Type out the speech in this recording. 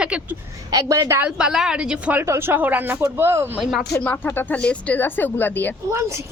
একবারে ডালপালা আর এই যে ফল টল সহ রান্না করবো, ওই মাছের মাথা টাথা লেজ টেজ আছে ওগুলা দিয়ে।